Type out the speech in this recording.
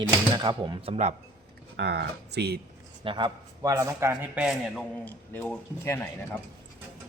ลิงก์นะครับผมสำหรับ feed นะครับ ว่าเราต้องการให้แป้งเนี่ยลงเร็วแค่ไหนนะครับ